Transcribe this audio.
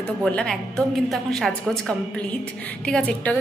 তো বললাম একদম কিন্তু এখন সাজগোজ কমপ্লিট, ঠিক আছে। একটু আগে।